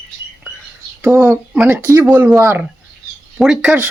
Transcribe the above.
তো মানে কি বলবো আর, পরীক্ষার।